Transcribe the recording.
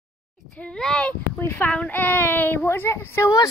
Today we found a, what is it? Silver.